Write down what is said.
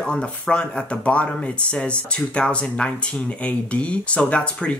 On the front, at the bottom, it says 2019 AD, so that's pretty